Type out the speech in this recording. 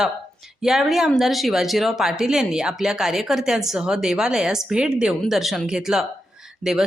यावेळी आमदार शिवाजीराव पाटील यांनी आपल्या कार्यकर्त्यांसह देवालयास भेट देऊन दर्शन घेतलं.